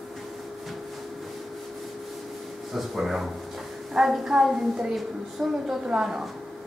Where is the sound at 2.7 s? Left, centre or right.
Centre.